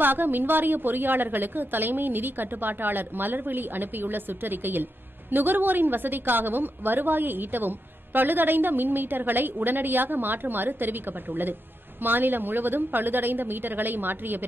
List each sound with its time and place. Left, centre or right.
0.0 s a woman's voice: right